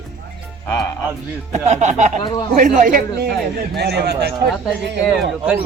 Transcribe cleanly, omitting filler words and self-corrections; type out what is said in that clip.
હા. કોઈનો એક નહીં. માતાજી કે.